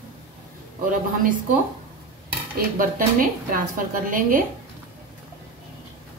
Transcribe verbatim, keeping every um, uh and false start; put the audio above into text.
और अब हम इसको एक बर्तन में ट्रांसफर कर लेंगे।